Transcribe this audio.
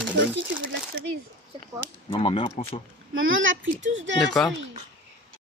Toi aussi, tu veux de la cerise ? C'est quoi ? Non, ma mère prend ça. Maman, on a pris tous de la cerise. De quoi ?